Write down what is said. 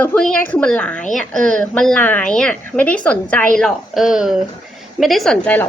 พูดง่ายๆคือมันหลายอ่ะ เออ มันหลายอ่ะ ไม่ได้สนใจหรอก เออ ไม่ได้สนใจหรอก